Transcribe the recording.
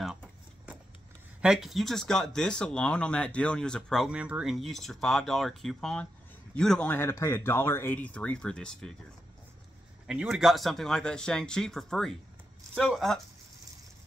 Heck, if you just got this alone on that deal and you was a pro member and used your $5 coupon, you would have only had to pay $1.83 for this figure. And you would have got something like that Shang-Chi for free. So,